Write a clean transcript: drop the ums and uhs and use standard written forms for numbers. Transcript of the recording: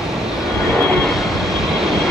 (no speech)